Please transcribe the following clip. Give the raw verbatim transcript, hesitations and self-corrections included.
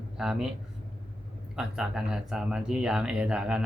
ทามิ ปัสสะกันหัสสามันทิยังเอตากัน